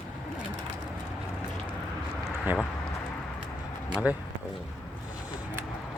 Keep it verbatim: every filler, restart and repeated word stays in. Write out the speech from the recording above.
ไหนวะ มาเลยเออ